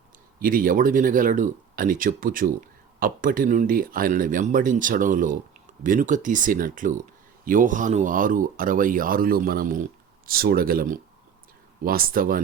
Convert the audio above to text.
ఇది ఎవడు వినగలడు అని చెప్పుచు అప్పటి నుండి ఆయనను వెంబడించడంలో వెనుక తీసినట్లు యోహాను 6:66లో మనము చూడగలము. వాస్తవానికి.